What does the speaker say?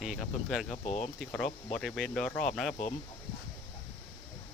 นี่ครับเพื่อนๆครับผมที่เคารพบริเวณโดยรอบนะครับผม